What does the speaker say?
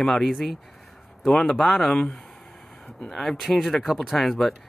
Came out easy. The one on the bottom, I've changed it a couple times, but